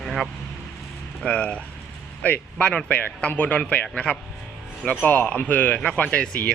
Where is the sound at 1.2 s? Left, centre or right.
Centre.